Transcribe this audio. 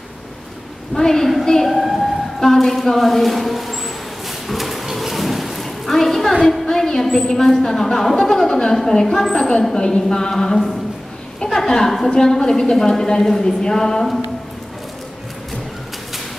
前行ってガーデン側です。はい、今ね、前にやってきましたのが男の子のアシカでカンタ君と言います。よかったらこちらの方で見てもらって大丈夫ですよ。